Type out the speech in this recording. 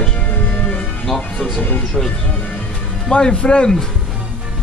Napucali sam produšetak. My friend!